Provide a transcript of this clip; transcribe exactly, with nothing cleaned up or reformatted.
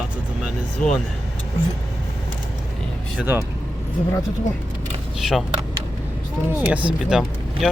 Тато до мене дзвонить. І все добре. Забрати того? Що? Ну, я собі дам. Я.